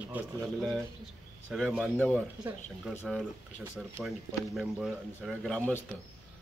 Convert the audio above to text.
उपस्थित झालेले आहे सगळे मान्यवर, शंकर सर, तसेच सरपंच, पंच मेंबर आणि सगळे ग्रामस्थ.